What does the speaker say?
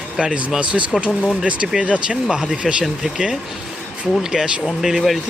Charisma Swiss cotton loan ড্রেসটি পেয়ে যাচ্ছেন মাহাদি ফ্যাশন থেকে full cash on ডেলিভারিতে।